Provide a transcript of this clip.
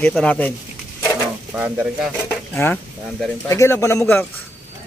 Kita natin. Oh, paandarin ka. Ha? Paandarin pa. Ay, kailan pa namugak?